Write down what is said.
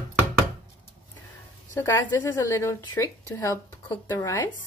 So guys, this is a little trick to help cook the rice.